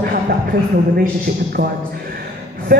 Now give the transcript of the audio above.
Have that personal relationship with God.